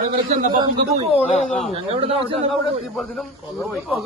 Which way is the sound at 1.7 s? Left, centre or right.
Right.